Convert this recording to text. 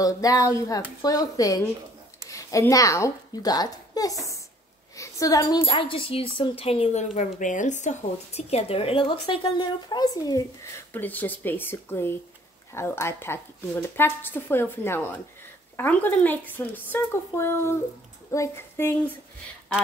So now you have foil thing, and now you got this. So that means I just used some tiny little rubber bands to hold it together, and it looks like a little present. But it's just basically how I pack it. I'm going to package the foil from now on. I'm going to make some circle foil like things.